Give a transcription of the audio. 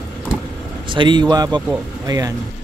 Sariwa pa po. Ayan.